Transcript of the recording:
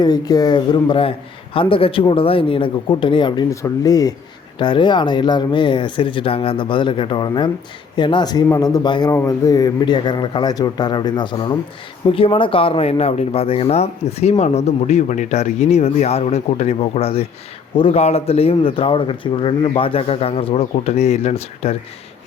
வைக்க விரும்புகிறேன், அந்த கட்சி கூட தான் இனி எனக்கு கூட்டணி அப்படின்னு சொல்லிட்டாரு. ஆனால் எல்லாருமே சிரிச்சிட்டாங்க அந்த பதிலை கேட்ட உடனே. ஏன்னா சீமான் வந்து பயங்கரமாக வந்து மீடியாக்காரங்களை கலாய்ச்சி விட்டார் அப்படின்னு தான் சொல்லணும். முக்கியமான காரணம் என்ன அப்படின்னு பார்த்தீங்கன்னா, சீமான் வந்து முடிவு பண்ணிட்டார், இனி வந்து யாரு கூடயும் கூட்டணி போகக்கூடாது, ஒரு காலத்துலேயும் இந்த திராவிட கட்சி கூட்டணி பாஜக காங்கிரஸ் கூட கூட்டணியே இல்லைன்னு சொல்லிட்டார்.